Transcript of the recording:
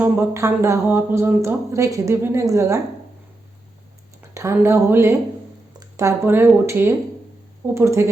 সম্ভব ঠান্ডা হওয়া পর্যন্ত রেখে দেবেন এক জায়গায়। ঠান্ডা হলে তারপরে উঠিয়ে উপর থেকে।